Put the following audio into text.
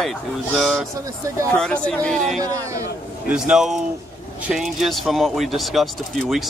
It was a courtesy meeting. There's no changes from what we discussed a few weeks